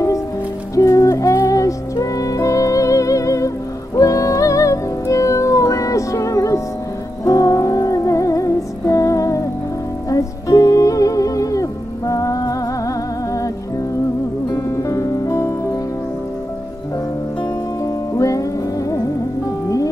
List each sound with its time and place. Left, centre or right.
0.7 s music: left
14.5 s music: left
18.1 s music: left